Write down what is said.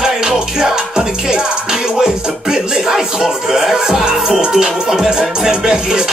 I ain't no cap. 100K, BOA's the bit lit. I ain't calling back. Full door with finesse, 10 back in.